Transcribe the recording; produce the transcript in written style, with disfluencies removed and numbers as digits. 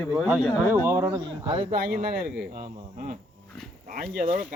இப்பவே ஓவரான வெயில். அது தாங்கி தானே இருக்கு. ஆமா. தாங்கி அதோட.